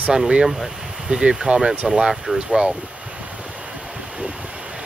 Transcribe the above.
Son Liam, he gave comments on laughter as well.